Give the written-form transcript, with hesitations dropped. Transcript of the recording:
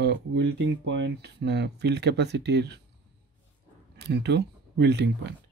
Wilting point না, field ক্যাপাসিটির into wilting point.